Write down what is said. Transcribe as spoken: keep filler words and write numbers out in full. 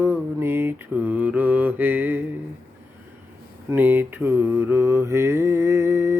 নিঠুর হে, নিঠুর হে।